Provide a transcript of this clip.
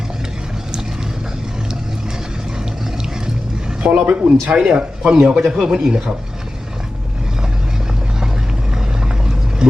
พอเราไปอุ่นใช้เนี่ยความเหนียวก็จะเพิ่มขึ้นอีกนะครับ